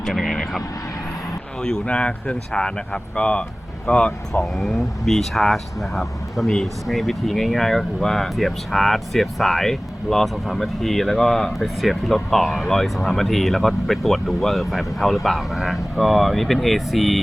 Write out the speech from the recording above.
กันยังไงนะครับ เราอยู่หน้าเครื่องชาร์จนะครับ ก็ของ B Charge นะครับ ก็มีวิธีง่ายๆ ก็คือว่าเสียบชาร์จ เสียบสายรอ2-3นาที แล้วก็ไปเสียบที่รถต่อรออีก2-3นาที แล้วก็ไปตรวจดูว่าเออไฟมันเข้าหรือเปล่านะฮะ ก็อันนี้เป็น AC.